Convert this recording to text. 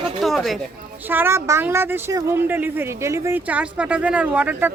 করতে হবে। সারা বাংলাদেশে home delivery, delivery charge পাঠাবেন আর অর্ডারটা।